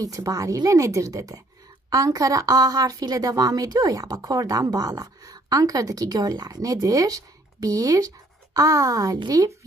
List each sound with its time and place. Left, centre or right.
0.0 s speech: right